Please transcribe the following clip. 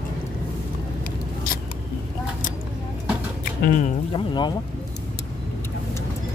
Ừ, chấm ngon quá.